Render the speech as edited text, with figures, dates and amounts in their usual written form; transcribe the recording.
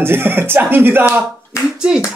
짱입니다. 일제히.